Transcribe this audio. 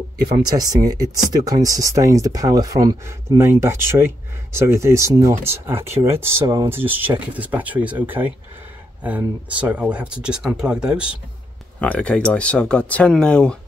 If I'm testing it, it still kind of sustains the power from the main battery, so it is not accurate. So I want to just check if this battery is okay. So I will have to just unplug those. Right, okay guys, so I've got 10 mil.